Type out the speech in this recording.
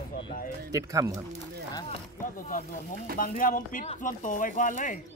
7 ค่ำครับ รอตรวจสอบด่วนผมบางเทื่อผมปิดส่วนตัวไว้ก่อนเลย